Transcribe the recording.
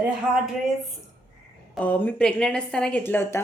तर हा ड्रेस मी प्रेग्नंट असताना घेतला होता.